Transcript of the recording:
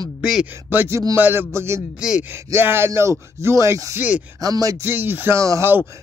Bitch, but you motherfucking dick. That I know you ain't shit. I'ma tell you something, hoe.